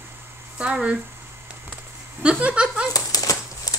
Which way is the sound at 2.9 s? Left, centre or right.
Left.